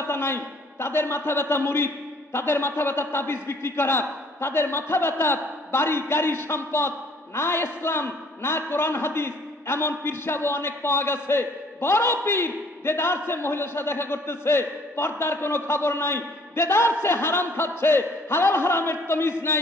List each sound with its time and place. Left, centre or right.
0.0 s a man's voice: left